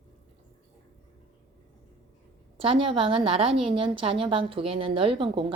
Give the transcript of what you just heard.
자녀방은 나란히 있는 자녀방 두 개는 넓은 공간.